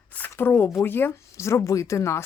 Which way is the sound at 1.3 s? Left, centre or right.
Left.